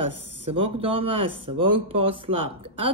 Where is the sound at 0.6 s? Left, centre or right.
Centre.